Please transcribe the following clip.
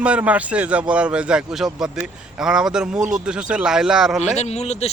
মারছে যা বলার ভাই, যাক ওইসব বাদ দিই। এখন আমাদের মূল উদ্দেশ্য হচ্ছে লাইলা আর হলে আমাদের মূল উদ্দেশ্য।